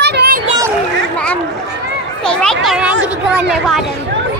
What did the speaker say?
Stay right there, I'm going to go underwater.